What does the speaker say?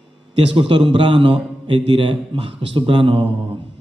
Di ascoltare un brano e dire: ma questo brano